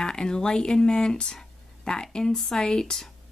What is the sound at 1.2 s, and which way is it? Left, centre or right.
Speech, centre.